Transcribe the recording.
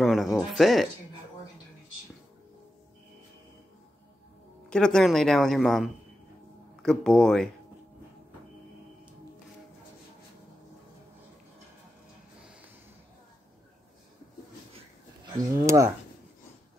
Throwing a little fit. Get up there and lay down with your mom. Good boy. Mwah.